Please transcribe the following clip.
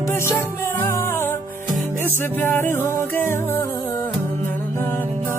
पे शक मेरा, इससे प्यार हो गया। ना ना ना।